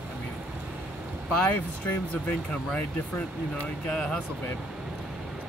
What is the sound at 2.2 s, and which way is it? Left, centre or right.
Speech, centre.